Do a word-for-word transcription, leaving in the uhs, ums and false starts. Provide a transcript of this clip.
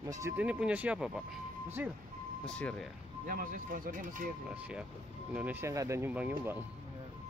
Masjid ini punya siapa, Pak? Mesir. Mesir ya? Ya, maksudnya sponsornya Mesir. Siap. Indonesia nggak ada nyumbang-nyumbang. Ya.